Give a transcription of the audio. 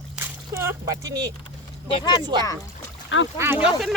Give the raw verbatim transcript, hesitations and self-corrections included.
เฮ้อบัดที่นี่ บ่ทันจ้ะ เอา อ่ะยกขึ้น